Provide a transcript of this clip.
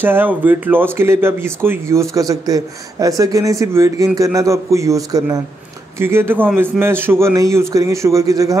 अच्छा है और वेट लॉस के लिए भी आप इसको यूज़ कर सकते हैं। ऐसा कि नहीं सिर्फ वेट गेन करना है तो आपको यूज़ करना है, क्योंकि देखो हम इसमें शुगर नहीं यूज़ करेंगे, शुगर की जगह।